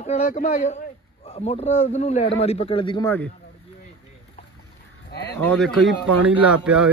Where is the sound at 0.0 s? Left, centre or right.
Left.